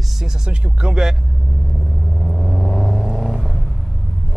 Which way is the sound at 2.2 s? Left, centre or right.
Centre.